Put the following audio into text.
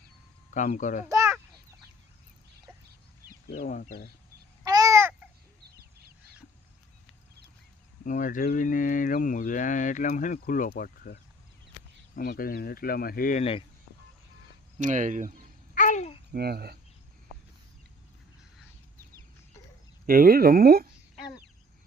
કામ કરે, કેવા કરે. હું જેવીને રમવું જોઈએ. આ એટલામાં છે ને ખુલ્લો પટ છે, આમાં કંઈ એટલામાં હે નહીં. એ રહ્યું. એવી રમવું.